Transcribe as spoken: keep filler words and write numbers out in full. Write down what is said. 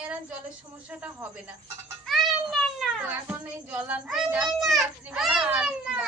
আর জলের সমস্যাটা হবে না। তো এখন এই জল আনতে যাচ্ছি রাত্রিবেলা। আর।